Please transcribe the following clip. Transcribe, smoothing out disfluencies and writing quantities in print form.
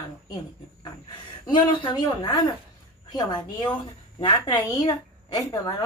Yo no sabía nada. Jehová Dios la ha traído este varón.